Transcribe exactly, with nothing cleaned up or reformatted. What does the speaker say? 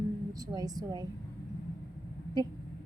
สวยสวย